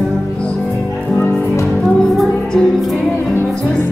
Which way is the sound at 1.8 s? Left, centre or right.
Centre.